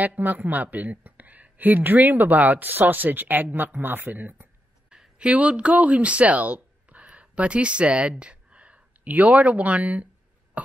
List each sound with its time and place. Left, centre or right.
0.0 s speech: right
4.8 s a sound: centre
5.2 s speech: right